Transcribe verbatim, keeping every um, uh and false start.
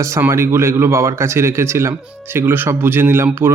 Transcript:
সামারিগুলো এগুলো বাবার কাছে রেখেছিলাম, সেগুলো সব বুঝে নিলাম পুরো।